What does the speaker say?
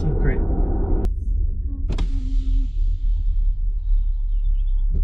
Great.